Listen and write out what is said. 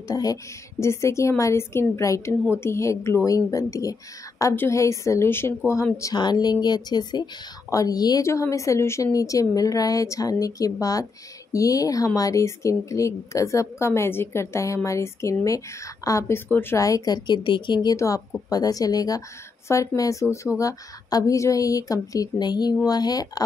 है, जिससे कि हमारी स्किन ब्राइटन होती है, ग्लोइंग बनती है। अब जो है इस सोल्यूशन को हम छान लेंगे अच्छे से, और ये जो हमें सोल्यूशन नीचे मिल रहा है छानने के बाद, ये हमारी स्किन के लिए गज़ब का मैजिक करता है हमारी स्किन में। आप इसको ट्राई करके देखेंगे तो आपको पता चलेगा, फ़र्क महसूस होगा। अभी जो है ये कंप्लीट नहीं हुआ है।